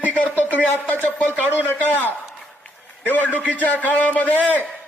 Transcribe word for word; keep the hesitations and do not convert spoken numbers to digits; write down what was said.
करतो, तुम्ही आता चप्पल काढू नका. निवडणुकीच्या काळामध्ये.